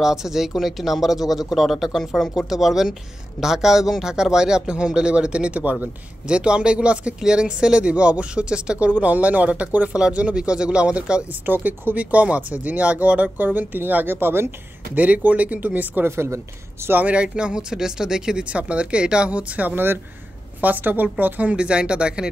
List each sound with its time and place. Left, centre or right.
0.0 s speech: centre
11.4 s speech: right
14.1 s speech: right
15.0 s speech: right
16.1 s a woman's voice: right
17.0 s speech: right
18.4 s speech: right
19.7 s speech: right
21.5 s speech: right